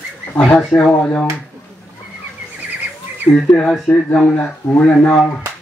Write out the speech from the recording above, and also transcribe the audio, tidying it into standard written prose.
Alhase ho jong, iti lhase jongle u le nao.